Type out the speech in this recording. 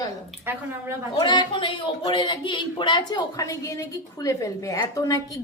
এখন আমরা ওরা এখন এই ওপরে নাকি এই পড়ে আছে, ওখানে গিয়ে নাকি খুলে ফেলবে, এত নাকি।